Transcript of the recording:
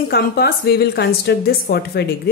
In compass, we will construct this 45 degree.